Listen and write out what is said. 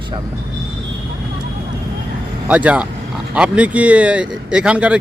আমরা। আচ্ছা, আপনি কি এখানকার?